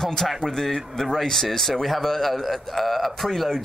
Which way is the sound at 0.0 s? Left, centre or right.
Centre.